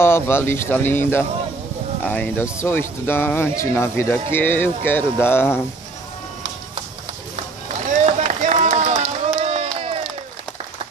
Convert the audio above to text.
Nova lista linda, ainda sou estudante na vida que eu quero dar. Valeu, Bequião!